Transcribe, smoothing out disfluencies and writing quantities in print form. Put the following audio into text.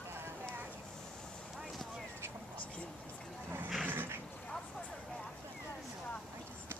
I'll put her back. I just.